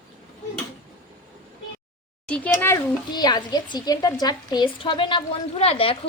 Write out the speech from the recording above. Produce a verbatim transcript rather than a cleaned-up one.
Chicken আর রুটি, আজকে চিকেনটা যা টেস্ট হবে না বন্ধুরা, দেখো।